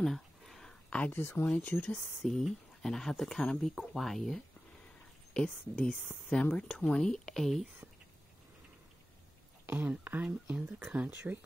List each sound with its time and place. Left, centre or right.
0.0 s a sound: centre
0.8 s speech: centre
1.2 s speech: left
1.5 s speech: left
2.2 s speech: centre
9.7 s speech: right